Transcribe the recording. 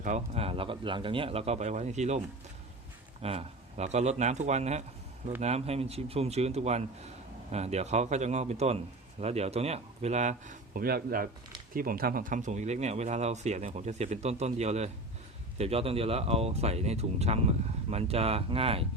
เขาเราก็หลังจากเนี้ยเราก็ไปไว้ในที่ร่ม เราก็รดน้ำทุกวันนะฮะรดน้ำให้มันชุ่มชื้นทุกวัน เดี๋ยวเขาก็จะงอกเป็นต้น แล้วเดี๋ยวตรงเนี้ยเวลาผมอยากที่ผมทำถุงเล็กๆเนี่ยเวลาเราเสียบเนี่ยผมจะเสียบเป็นต้นต้นเดียวเลย เสียบยอดต้นเดียวแล้วเอาใส่ในถุงชำมันจะง่าย